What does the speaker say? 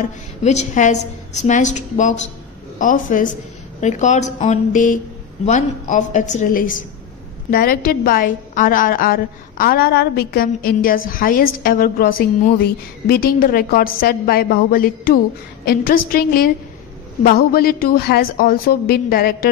Which has smashed box office records on day one of its release. Directed by RRR, RRR became India's highest ever grossing movie, beating the record set by Bahubali 2. Interestingly, Bahubali 2 has also been directed